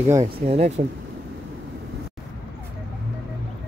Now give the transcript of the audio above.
Going. See you in the next one.